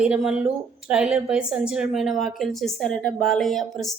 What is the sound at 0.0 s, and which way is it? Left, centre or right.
A woman's voice, centre.